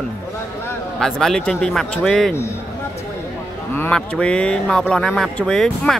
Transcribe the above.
បាទ សេវាលើកចេញពីម៉ាប់ឆ្វេង ម៉ាប់ឆ្វេងមកប្រឡោះណា ម៉ាប់ឆ្វេង ម៉ាប់។